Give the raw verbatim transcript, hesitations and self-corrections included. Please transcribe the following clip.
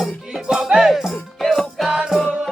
কি ভাবে কেউ কারো।